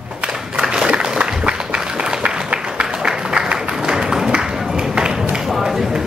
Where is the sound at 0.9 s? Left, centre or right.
Right.